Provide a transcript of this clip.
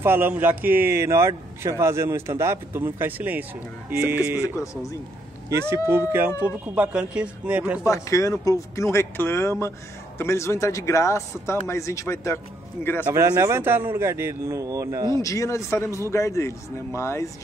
Falamos já que na hora de fazer um stand-up, todo mundo fica em silêncio. Você quis fazer coraçãozinho? E esse público é um público bacana que, né, público bacana, um povo que não reclama. Também eles vão entrar de graça, tá? Mas a gente vai dar ingresso. Na verdade, não vai entrar no lugar dele. Um dia nós estaremos no lugar deles, né? Mas.